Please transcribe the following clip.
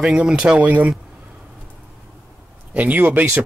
them and towing them. And you will be surprised.